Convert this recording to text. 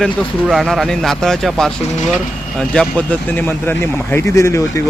सुरू राहणार आणि नाताळच्या पार्श्वभूमीवर ज्या पद्धतीने मंत्र्यांनी माहिती दिलेली होती.